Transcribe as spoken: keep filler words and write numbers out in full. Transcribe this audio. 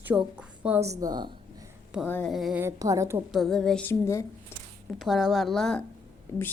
Çok fazla pa- para topladı ve şimdi bu paralarla bir